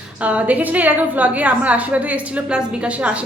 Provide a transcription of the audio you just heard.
দেখেছিলে এর আগে ভ্লগে আমার আশীর্বাদও এসেছিলো, প্লাস বিকাশের।